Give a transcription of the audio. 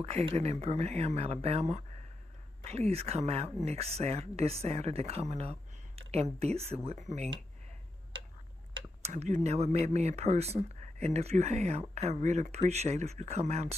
Located in Birmingham, Alabama. Please come out next Saturday, this Saturday coming up, and visit with me. If you never met me in person, and if you have, I really appreciate if you come out and